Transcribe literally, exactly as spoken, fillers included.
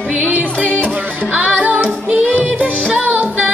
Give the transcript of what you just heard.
Beasley. I don't need your show.